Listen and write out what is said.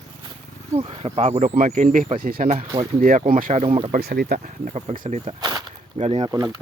Napagod ako mga KNB, pasensya na. Hindi ako masyadong makapagsalita, nakapagsalita. Galing ako.